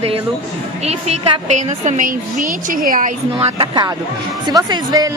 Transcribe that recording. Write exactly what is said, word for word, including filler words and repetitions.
E fica apenas também vinte reais no atacado. Se vocês verem